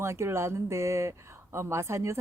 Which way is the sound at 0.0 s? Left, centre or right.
Right.